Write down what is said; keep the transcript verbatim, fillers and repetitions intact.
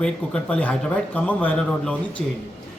Eight, Kukatpally, Hyderabad, Khammam Wyra రోడ్లో ఉంది. చేయండి.